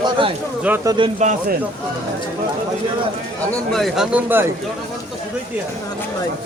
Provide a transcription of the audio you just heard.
যতদিন বাঁচেন। হান্নান ভাই, হান্নান ভাই।